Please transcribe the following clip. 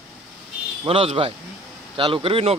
મનોજભાઈ, ચાલુ કરવી.